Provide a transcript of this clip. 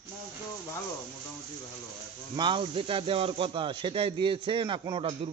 মাল তো ভালো, মোটামুটি ভালো। এখন মাল যেটা দেওয়ার কথা সেটাই দিয়েছে না কোনোটা?